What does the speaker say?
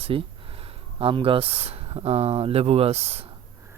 আম গাছ, লেবু গাছ।